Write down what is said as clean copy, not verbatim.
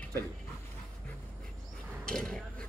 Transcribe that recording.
चलिए।